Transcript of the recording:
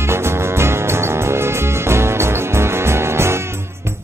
(no speech)